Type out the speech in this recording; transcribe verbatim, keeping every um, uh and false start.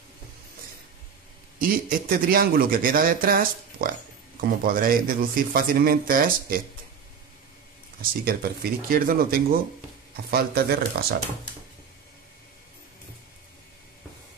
Y este triángulo que queda detrás, pues como podréis deducir fácilmente, es este. Así que el perfil izquierdo lo tengo a falta de repasar.